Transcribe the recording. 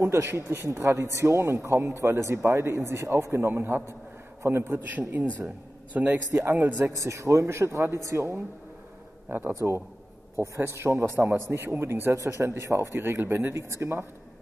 Unterschiedlichen Traditionen kommt, weil er sie beide in sich aufgenommen hat, von den britischen Inseln. Zunächst die angelsächsisch-römische Tradition. Er hat also Profess schon, was damals nicht unbedingt selbstverständlich war, auf die Regel Benedikts gemacht.